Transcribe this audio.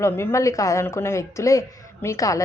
మిమ్మల్ని కాదనుకున్న వ్యక్తులే మీ కాళ్ళ.